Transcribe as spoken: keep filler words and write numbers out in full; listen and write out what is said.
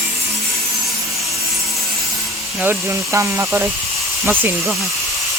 ને અર્જુન કામમાં કરે, મશીન ગહે.